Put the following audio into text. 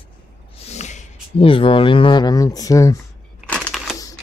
Izvoli, maramice.